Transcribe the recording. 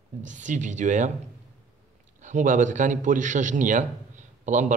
30 ڤیدیۆیە، هەموو بابەتەکانی پۆلی شەش نییە، بەڵام.